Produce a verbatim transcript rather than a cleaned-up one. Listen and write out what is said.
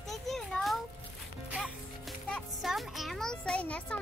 Did you know that, that some animals lay nests on